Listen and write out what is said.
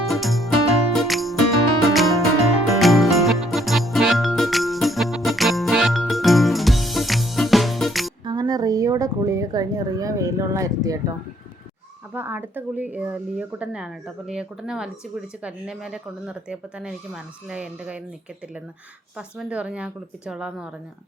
അങ്ങനെ റിയോയുടെ കുളിയൊക്കെ കഴിഞ്ഞ് റിയോ വെയിലുള്ള ഇരുത്തി കേട്ടോ. അപ്പോൾ അടുത്ത കുളി ലിയോക്കുട്ടനാണ് കേട്ടോ. അപ്പോൾ ലിയോക്കുട്ടനെ വലിച്ചു പിടിച്ച് കല്ലിന്റെ മേലെ കൊണ്ട് നിർത്തിയപ്പോൾ തന്നെ എനിക്ക് മനസ്സിലായി എന്റെ കയ്യിൽ നിൽക്കത്തില്ലെന്ന്. അപ്പോൾ ഹസ്ബൻഡ് പറഞ്ഞു ഞാൻ കുളിപ്പിച്ചോളാം എന്ന് പറഞ്ഞു.